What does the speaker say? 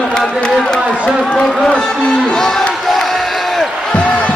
19 Šef Podlaski.